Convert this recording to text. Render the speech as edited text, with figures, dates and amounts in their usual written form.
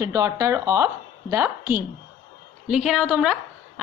Daughter of the king. লিখে নাও তোমরা।